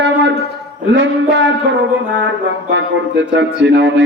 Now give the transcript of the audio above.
আমার লম্বা করব না, লম্বা করতে চাচ্ছি না, অনেক।